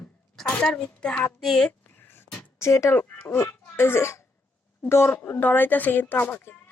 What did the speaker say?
খাঁচার ভিতরে হাত দিয়ে যে এটা এই যে ডরাইতেছে কিন্তু আমাকে।